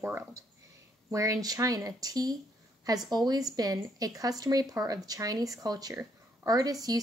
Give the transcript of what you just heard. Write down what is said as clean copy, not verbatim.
World, where in China tea has always been a customary part of Chinese culture. Artists used